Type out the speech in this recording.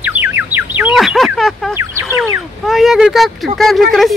А я говорю, как же красиво.